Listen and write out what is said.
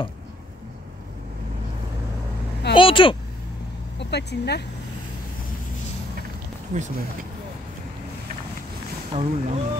어, 저! 오빠 진다? 저기 있어 봐, 이렇게. 나 얼굴 나오네.